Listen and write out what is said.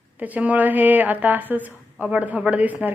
त्याच्यामुळं हे आता असंच अबडधबड दिसणार.